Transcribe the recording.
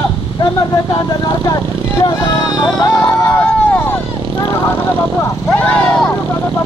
Kemerdekaan dan harga. Hidup Papua! Hidup Papua!